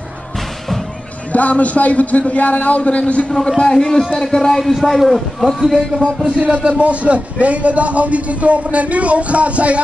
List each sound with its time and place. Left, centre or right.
1.3 s a man's voice: left
3.3 s a man's voice: centre
6.2 s speech: right